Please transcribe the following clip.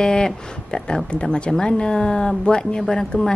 Tak tahu tentang macam mana buatnya barang kemas.